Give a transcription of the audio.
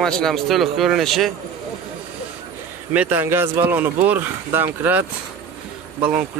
Mashinamiz to'liq ko'rinishi. Metan gaz baloni bor, domkrat, balon.